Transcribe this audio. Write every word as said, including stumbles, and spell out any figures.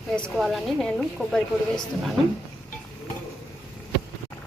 వేసుకోవాలని నేను కొబ్బరి పొడి వేస్తున్నాను.